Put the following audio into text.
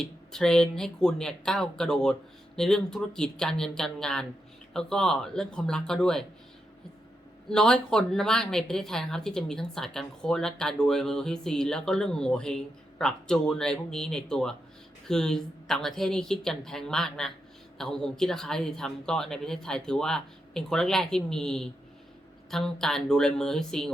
Train ให้คุณเนี่ยก้าวกระโดดในเรื่องธุรกิจการเงินการงาน แล้วก็เรื่องความรักก็ด้วย น้อยคนมากในประเทศไทยนะครับ ที่จะมีทั้งศาสตร์การโค้ชและการดูลายมือฮซีแล้วก็เรื่องโหงวเฮ้งปรับจูนอะไรพวกนี้ในตัว คือต่างประเทศนี่คิดกันแพงมากนะ แต่ของผมคิดราคาที่ทำก็ในประเทศไทยถือว่าเป็นคนแรกๆที่มี ทั้งการดูลายมือฮซี